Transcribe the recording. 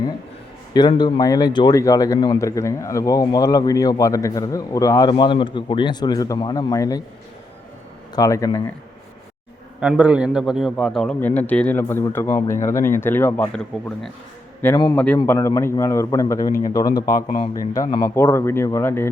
இரண்டு மயிலை ஜோடி காளைக்கன்று வந்திருக்குதுங்க. அது போக முதல்ல வீடியோ பார்த்துட்டு இருக்கிறது ஒரு 6 மாதம் இருக்கக்கூடிய சுழி சுத்தமான மயிலை காளைக்கன்றுங்க. நண்பர்கள் எந்த பதிவை பார்த்தாலும் என்ன தேதியில் பதிவிட்டிருக்கோம் அப்படிங்கிறத நீங்கள் தெளிவாக பார்த்துட்டு கூப்பிடுங்க. தினமும் மதியம் 12 மணிக்கு மேலே விற்பனை பதிவு நீங்கள் தொடர்ந்து பார்க்கணும் அப்படின்ட்டா நம்ம போடுற வீடியோக்களை டெய்லி.